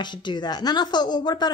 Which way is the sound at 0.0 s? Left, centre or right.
Left.